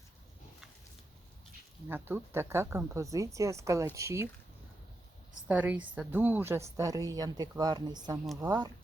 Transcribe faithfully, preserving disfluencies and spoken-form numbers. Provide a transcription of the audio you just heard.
А тут така композиція з калачів. Старий, дуже старий антикварний самовар.